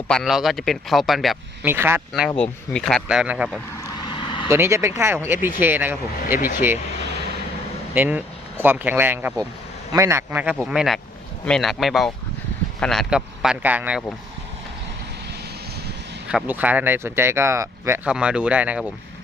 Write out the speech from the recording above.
ปั่นเราก็จะเป็นเพลาปั่นแบบมีคลัตช์นะครับผมมีคลัตช์แล้วนะครับผม ตัวนี้จะเป็นค่ายของ FPK นะครับผม FPK เน้นความแข็งแรงครับผม ไม่หนักนะครับผมไม่หนักไม่หนักไม่เบา ขนาดก็ปานกลางนะครับผม ครับลูกค้าท่านใดสนใจก็แวะเข้ามาดูได้นะครับผม